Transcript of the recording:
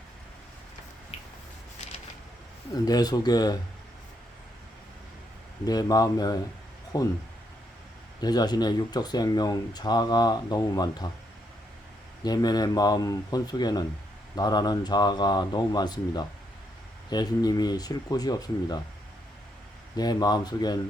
내 속에 내 마음의 혼, 내 자신의 육적 생명 자아가 너무 많다. 내면의 마음 혼 속에는 나라는 자아가 너무 많습니다. 예수님이 쉴 곳이 없습니다. 내 마음속엔.